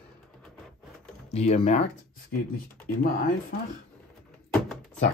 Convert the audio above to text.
Wie ihr merkt, es geht nicht immer einfach. Zack.